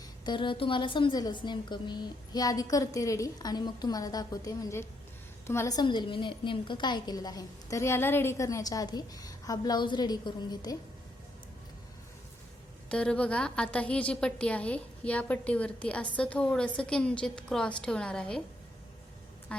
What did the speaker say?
तर तुम्हाला समजेलच नेमकं. मी हे आधी करते रेडी आणि मग तुम्हाला दाखवते, म्हणजे तुम्हाला समजेल मी नेमकं काय केलेलं आहे. तर याला रेडी करण्याच्या आधी हा ब्लाऊज रेडी करून घेते. तर बघा, आता ही जी पट्टी आहे या पट्टीवरती असं थोडंसं किंचित क्रॉस ठेवणार आहे.